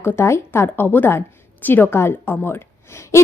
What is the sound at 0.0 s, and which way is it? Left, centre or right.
Speech, left.